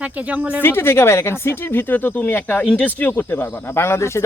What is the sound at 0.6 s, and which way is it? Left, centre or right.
Speech, left.